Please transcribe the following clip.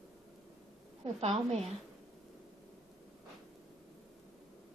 好飽未啊？